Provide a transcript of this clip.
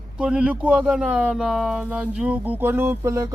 Kwa nilikuwaga na njugu, kwani umepeleka?